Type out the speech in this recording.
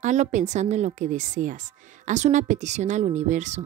Hazlo pensando en lo que deseas. Haz una petición al universo.